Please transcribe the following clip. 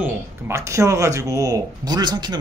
그 막혀가지고 물을 삼키는.